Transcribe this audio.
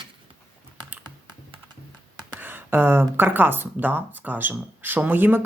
Каркасом, да, скажімо, що моїми.